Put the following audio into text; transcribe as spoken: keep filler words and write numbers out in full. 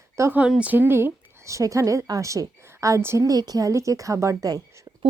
তখন ঝিল্লি সেখানে আসে আর ঝিল্লি খেয়ালিকে খাবার দেয়।